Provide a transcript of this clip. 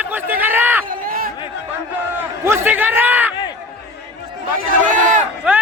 कुस्ती करा, कुस्ती करा.